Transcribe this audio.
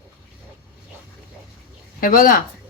हे बघा.